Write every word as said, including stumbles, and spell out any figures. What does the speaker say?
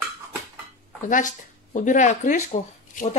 Значит, убираю крышку. Вот.